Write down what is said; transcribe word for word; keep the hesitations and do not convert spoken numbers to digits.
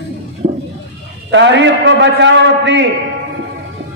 तारीख को बचाओ अपनी।